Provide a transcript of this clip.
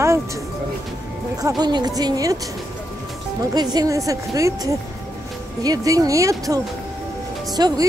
Никого нигде нет. Магазины закрыты. Еды нету. Все.